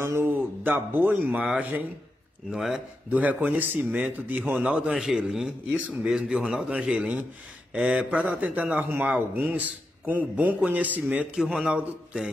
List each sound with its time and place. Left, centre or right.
0.0 s a man's voice: right
2.5 s a man's voice: centre
3.1 s a man's voice: right
11.3 s a man's voice: centre